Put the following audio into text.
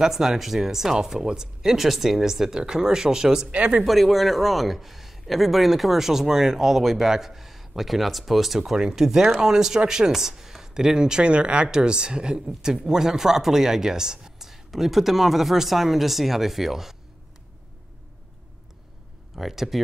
That's not interesting in itself, but what's interesting is that their commercial shows everybody wearing it wrong. Everybody in the commercial is wearing it all the way back like you're not supposed to, according to their own instructions. They didn't train their actors to wear them properly, I guess. But let me put them on for the first time and just see how they feel. All right, tip of your